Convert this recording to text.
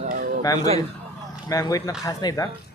Mango mango इतना खास नहीं था।